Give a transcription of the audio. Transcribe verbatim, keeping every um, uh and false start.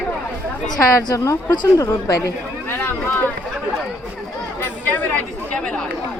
ছায়ার জন্য, প্রচন্ড রোদ বাইরে।